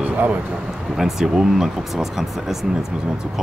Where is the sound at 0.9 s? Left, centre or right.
Centre.